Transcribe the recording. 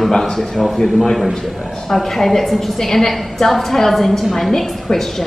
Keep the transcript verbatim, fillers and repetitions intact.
Balance gets healthier, the migraines get less. Okay, that's interesting. And that dovetails into my next question.